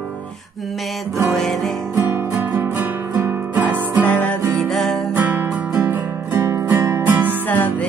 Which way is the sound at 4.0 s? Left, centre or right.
Centre.